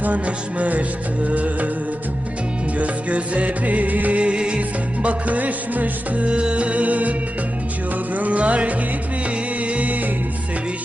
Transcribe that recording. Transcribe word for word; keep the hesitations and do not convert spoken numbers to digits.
Tanışmıştık, göz göze biz bakışmıştık, çılgınlar gibi seviş.